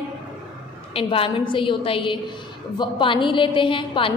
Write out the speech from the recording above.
Environment से ही होता है ये। पानी लेते हैं, पानी।